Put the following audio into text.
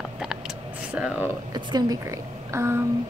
That. So it's gonna be great.